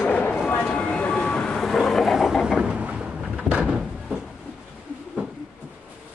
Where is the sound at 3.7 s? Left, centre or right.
Centre.